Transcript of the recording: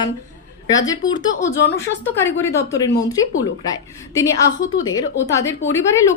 রাজ্যের পূর্ত ও জনস্বাস্থ্য কারিগরি দপ্তরের মন্ত্রী পুলক রায়। তিনি আহতদের ও তাদের পরিবারের।